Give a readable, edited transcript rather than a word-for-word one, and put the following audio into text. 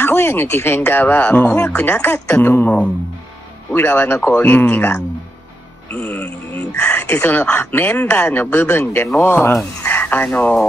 古屋のディフェンダーは怖くなかったと思う。浦和の攻撃が。で、そのメンバーの部分でも、